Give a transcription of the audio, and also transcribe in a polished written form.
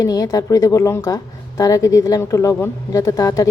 নিয়ে তারপরে দেবো লঙ্কা। তার আগে দিয়ে দিলাম একটু লবণ, যাতে তাড়াতাড়ি।